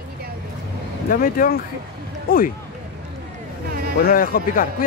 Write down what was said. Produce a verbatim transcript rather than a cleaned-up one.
La mete Ángel. Uy. Pues no la dejó picar. Cuidado.